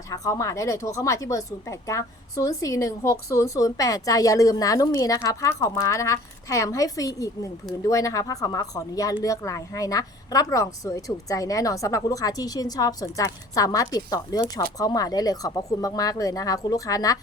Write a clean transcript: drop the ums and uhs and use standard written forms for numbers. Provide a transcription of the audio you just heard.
ทักเข้ามาได้เลยโทรเข้ามาที่เบอร์ 089 041 6008จ้าอย่าลืมนะนุ่มมีนะคะ ผ้าขาวม้านะคะ แถมให้ฟรีอีกหนึ่งผืนด้วยนะคะ ผ้าขาวม้าขออนุญาตเลือกลายให้นะ รับรองสวยถูกใจแน่นอนสำหรับคุณลูกค้าที่ชื่นชอบสนใจ สามารถติดต่อเลือกช็อปเข้ามาได้เลยขอบพระคุณมากๆเลยนะคะ คุณลูกค้านะ